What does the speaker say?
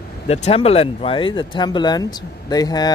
The Timberland, right? The Timberland, they have.